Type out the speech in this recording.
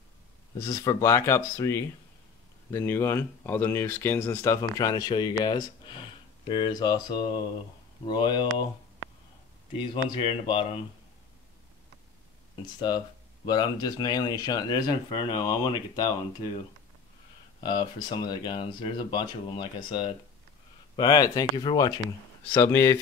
This is for Black Ops 3, the new one, all the new skins and stuff I'm trying to show you guys. There is also Royal, these ones here in the bottom and stuff. But I'm just mainly showing, there's Inferno, I want to get that one too, for some of the guns. There's a bunch of them, like I said. Alright, thank you for watching. Sub me if